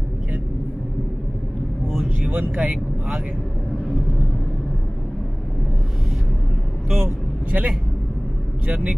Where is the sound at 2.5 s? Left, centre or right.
Right.